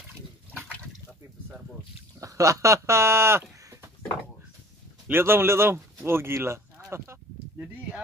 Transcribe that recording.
Tapi besar, bos. Besar, bos. Lihat, Om, lihat, Om. Wah, gila. Jadi.